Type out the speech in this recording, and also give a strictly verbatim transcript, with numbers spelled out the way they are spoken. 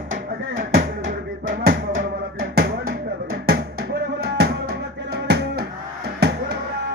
अशा या स्वरूपी परमात्मा बाळूमामा आपल्या सर्वांचा भले. बोला बोला बाळूमामाच्या नावाने. बोला बोला.